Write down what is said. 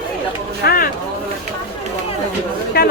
হ্যাঁ। কেন?